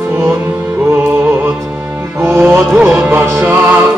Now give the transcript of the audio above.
פון גאט, גאט האט באשאפן.